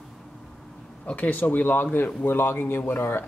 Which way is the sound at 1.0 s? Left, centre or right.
Left.